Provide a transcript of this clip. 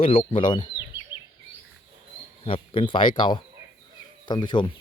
ลกหมดแล้วนะ ครับเป็นฝายเก่า ท่านผู้ชม